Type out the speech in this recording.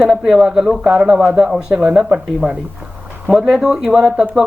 ಜನಪ್ರಿಯವಾಗಲು ಕಾರಣವಾದ ಅಂಶಗಳನ್ನು ಪಟ್ಟಿ ಮಾಡಿ. ಮೊದಲೇದು ಇವರ ತತ್ವ.